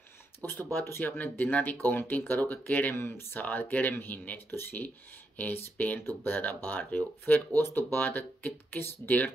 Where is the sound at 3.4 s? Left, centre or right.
Left.